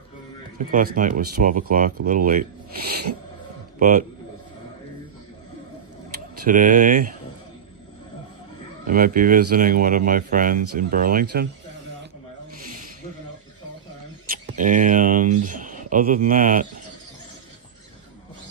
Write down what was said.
I think last night was 12 o'clock, a little late. But today I might be visiting one of my friends in Burlington. And other than that,